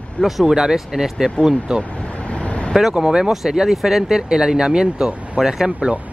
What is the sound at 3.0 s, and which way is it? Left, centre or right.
Speech, right.